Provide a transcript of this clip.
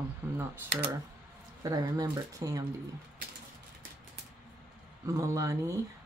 I'm not sure, but I remember Candy. Milani.